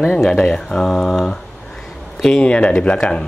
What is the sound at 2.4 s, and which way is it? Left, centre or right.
Speech, left.